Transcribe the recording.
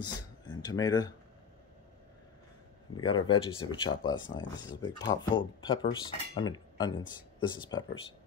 And tomato. We got our veggies that we chopped last night. This is a big pot full of peppers. I mean, onions. This is peppers.